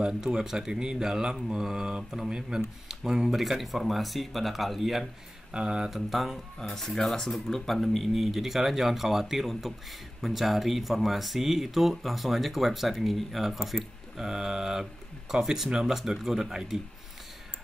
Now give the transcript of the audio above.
Membantu website ini dalam apa namanya, memberikan informasi pada kalian tentang segala seluk-beluk pandemi ini. Jadi kalian jangan khawatir untuk mencari informasi, itu langsung aja ke website ini, covid19.go.id.